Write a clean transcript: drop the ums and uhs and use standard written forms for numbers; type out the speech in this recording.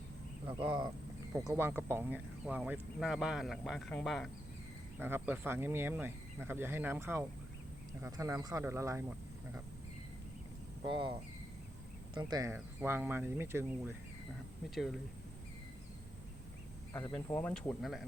แล้วก็ผมก็วางกระป๋องเนี่ยวางไว้หน้าบ้านหลังบ้านข้างบ้าน นะครับ เปิดฝาแง้มๆหน่อยนะครับ อย่าให้น้ำเข้า นะครับ ถ้าน้ำเข้าเดี๋ยวละลายหมดนะครับ ก็ ตั้งแต่วางมานี่ไม่เจองูเลยนะครับ ไม่เจอเลย อาจจะเป็นเพราะว่ามันฉุนนั่นแหละ